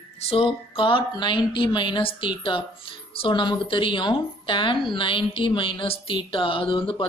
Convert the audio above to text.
So cot 90 minus theta. So நமக்கு தெரியும் tan 90 minus theta அது வந்து.